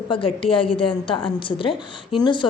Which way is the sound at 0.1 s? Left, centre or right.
Centre.